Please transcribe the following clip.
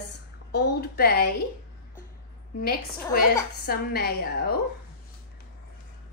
Old Bay mixed with some mayo.